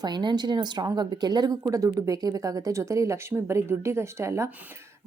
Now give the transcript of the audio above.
Financially ನಾವು strong ಆಗಬೇಕು. ಎಲ್ಲರಿಗೂ ಕೂಡ ದುಡ್ಡು ಬೇಕೇ ಬೇಕಾಗುತ್ತೆ. ಜೊತೆಲಿ ಲಕ್ಷ್ಮಿ ಬರೀ ದುಡ್ಡಿಗಷ್ಟೇ ಅಲ್ಲ.